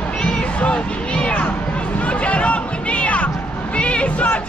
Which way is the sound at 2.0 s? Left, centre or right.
Left.